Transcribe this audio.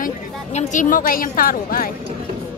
ខ្ញុំជិះមុខឯងខ្ញុំថតរូបហើយ។